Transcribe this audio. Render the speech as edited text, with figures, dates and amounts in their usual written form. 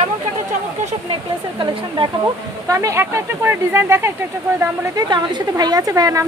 এমন কাঠের চমৎকার সব নেকলেসের কালেকশন দেখাবো। তো আমি একটা একটা করে ডিজাইন দেখা, একটা একটা করে দাম বলে দিই। তো আমাদের সাথে ভাইয়া আছে, ভাইয়ার নাম?